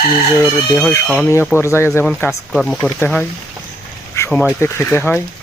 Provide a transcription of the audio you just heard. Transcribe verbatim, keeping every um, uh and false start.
নিজের দেহ সহনীয় পর্যায়ে যেমন কাজকর্ম করতে হয়, সময়তে খেতে হয়।